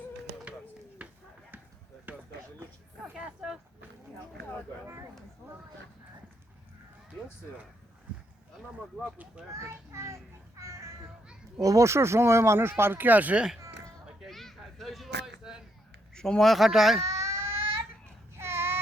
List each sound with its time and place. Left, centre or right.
1.0 s a sound: centre
9.1 s a child's voice: centre
9.6 s a child's voice: right
10.6 s cat: right
11.6 s speech: right; by 13.6 s centre
14.2 s a sound: centre
16.1 s speech: centre
17.2 s cat: right
18.3 s a sound: right